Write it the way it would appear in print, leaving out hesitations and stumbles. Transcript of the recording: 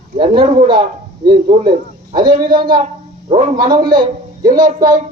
ఎన్నడూ కూడా నేను చూడలేదు. అదేవిధంగా రోడ్డు మన ఊళ్ళే జిల్లా స్థాయి.